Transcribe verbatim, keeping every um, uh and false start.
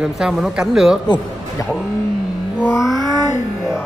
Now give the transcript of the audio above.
Làm sao mà nó cắn được? Ồ, giỏi quá.